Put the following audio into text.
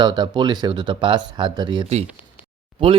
પોલીસે વધુ તપાસ હાથ ધરી હતી. પોલીસ.